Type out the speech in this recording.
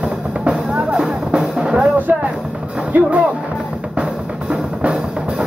Продолжаем. Юрок!